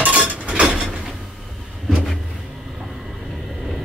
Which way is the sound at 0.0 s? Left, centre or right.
Right.